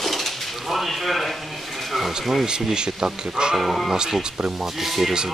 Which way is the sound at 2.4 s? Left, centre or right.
Right.